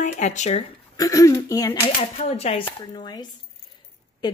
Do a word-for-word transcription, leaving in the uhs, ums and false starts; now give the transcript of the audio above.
My etcher, and I, I apologize for noise. It